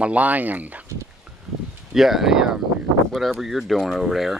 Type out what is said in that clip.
Lion. Yeah, whatever you're doing over there.